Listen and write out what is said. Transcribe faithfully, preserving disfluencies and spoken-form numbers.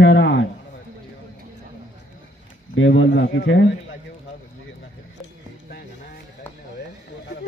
Run. બે બોલ બાકી છે.